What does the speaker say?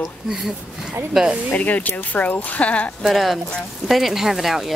But way to go, Jofro. But they didn't have it out yet.